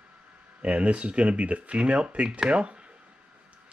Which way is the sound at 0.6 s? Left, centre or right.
Right.